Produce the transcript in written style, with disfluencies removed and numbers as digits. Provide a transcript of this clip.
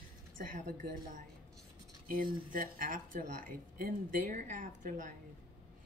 To have a good life in the afterlife, in their afterlife.